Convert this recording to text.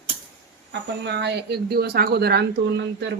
आपण एक दिवस अगोदर आणतो, नंतर.